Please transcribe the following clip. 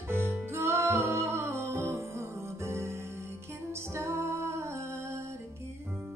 Go back and start again.